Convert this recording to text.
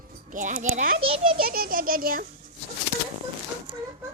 เดี๋ยวนะเดี๋ยวนะเดี๋ยวเดี๋ยวเดี๋ยวเดี๋ยวเดี๋ยวเดี๋ยว